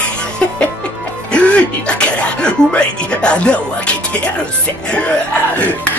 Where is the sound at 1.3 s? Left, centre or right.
Centre.